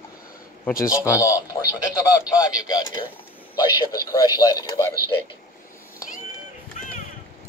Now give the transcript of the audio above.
Which is fun. Local law enforcement. It's about time you got here. My ship has crash-landed here by mistake.